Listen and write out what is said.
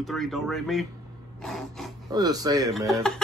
3, don't rate me. I was just saying, man.